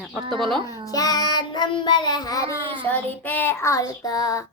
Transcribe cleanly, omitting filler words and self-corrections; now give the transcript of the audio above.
অর্থ বলো। 4 নম্বর হাদিস শরীফে অর্থ।